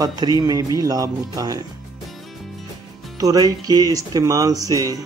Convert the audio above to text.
पथरी में भी लाभ होता है। तुरई के इस्तेमाल से।